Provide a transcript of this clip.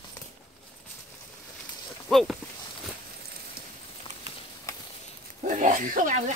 Whoa.